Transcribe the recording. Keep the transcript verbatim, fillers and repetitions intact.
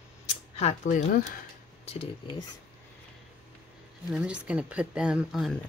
hot glue to do these. And I'm just gonna put them on the